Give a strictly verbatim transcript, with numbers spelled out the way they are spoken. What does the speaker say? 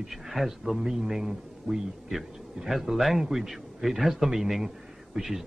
Has the meaning we give it. It has the language, it has the meaning which is.